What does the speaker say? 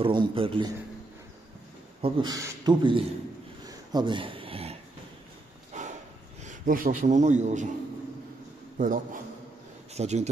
Romperli. Proprio stupidi. Vabbè, lo so, sono noioso, però sta gente.